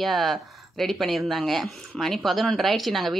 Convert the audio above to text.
Ready பண்ணியிருந்தாங்க. மணி 11:30 ஆயிடுச்சு நாங்கள்.